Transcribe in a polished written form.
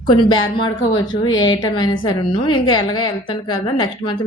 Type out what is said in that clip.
కొంచెం బేరమాడుకోవచ్చు ఏ ఐటమ్ అయినా సరే. ఇంకా ఎలాగ వెళ్తాను కదా నెక్స్ట్ మంత్.